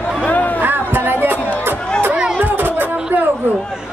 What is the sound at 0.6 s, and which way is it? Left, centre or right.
Music, right.